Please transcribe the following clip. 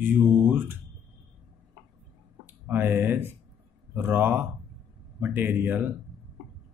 Used as raw material.